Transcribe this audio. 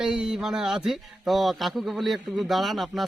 এই মানে আছি। তো কাকুকে বলি একটু দাঁড়ান, আপনার।